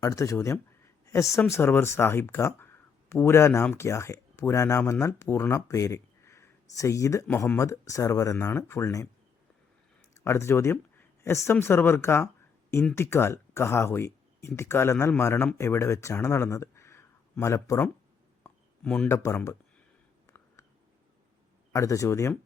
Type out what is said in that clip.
അടുത്ത ചോദ്യം, SM server Sahib കാ പൂരാ നാം ക്യാ ഹെ? പൂരാ നാം എന്നാൽ പൂർണ്ണ പേര്. സയ്യിദ് മുഹമ്മദ് സർവർ എന്നാണ് ഫുൾ നെയിം. അടുത്ത ചോദ്യം, SM server കാ ഇന്തിക്കാൽ കഹാ ഹുയി? ഇന്തിക്കാൽ എന്നാൽ മരണം എവിടെ വെച്ചാണ് നടന്നത്? മലപ്പുറം മുണ്ടപ്പറമ്പ്. അടുത്ത ചോദ്യം.